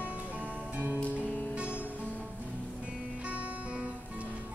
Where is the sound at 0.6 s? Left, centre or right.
Right.